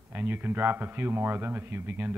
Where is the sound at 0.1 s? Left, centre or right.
Right.